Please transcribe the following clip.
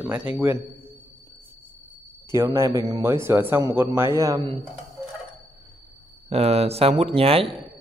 Máy Thái Nguyên. Thì hôm nay mình mới sửa xong một con máy Samut nhái.